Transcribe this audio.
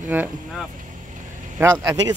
Nothing. Now, I think it's